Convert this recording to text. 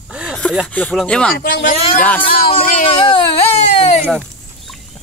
Ayo, kita pulang. Ya, Mang. Pulang, pulang. Gas. Pulang.